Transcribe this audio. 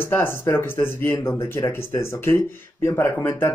Estás? Espero que estés bien donde quiera que estés, ¿ok? Bien, para comentar.